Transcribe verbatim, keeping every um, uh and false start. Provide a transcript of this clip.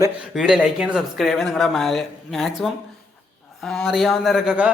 Video like ചെയ്യാനും subscribe ചെയ്യാൻ നിങ്ങളുടെ മാക്സിമം അറിയാവുന്നവർക്കൊക്കെ.